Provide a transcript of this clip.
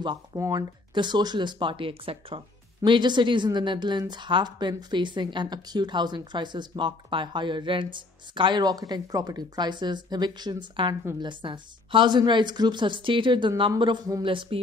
Vakbond, the Socialist Party, etc. Major cities in the Netherlands have been facing an acute housing crisis marked by higher rents, skyrocketing property prices, evictions, and homelessness. Housing rights groups have stated the number of homeless people